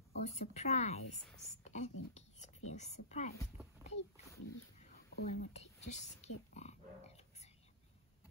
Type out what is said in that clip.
Or surprised. I think he feels surprised. Papery. Oh, I'm gonna just get that. It looks so yummy.